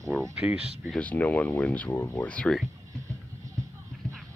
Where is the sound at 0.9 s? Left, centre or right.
Centre.